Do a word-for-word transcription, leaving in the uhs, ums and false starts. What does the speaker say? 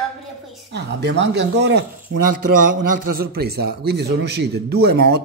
Aprire questo. Ah, abbiamo anche ancora un'altra un'altra sorpresa. Quindi sono uscite due moto.